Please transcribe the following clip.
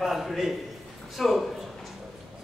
Today. So,